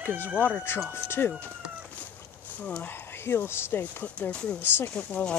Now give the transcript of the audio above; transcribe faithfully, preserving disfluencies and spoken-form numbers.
His water trough too. Uh, he'll stay put there for a second while I